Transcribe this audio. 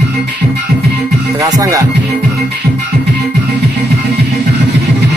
Terasa nggak?